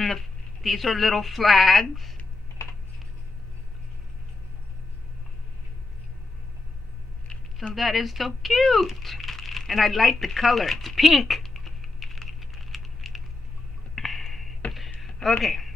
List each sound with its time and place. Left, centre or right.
0.0 s speech: centre
7.7 s speech: centre
10.1 s a sound: centre
15.2 s speech: centre